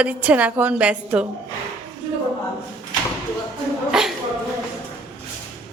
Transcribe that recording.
দিচ্ছেন এখন ব্যস্ত।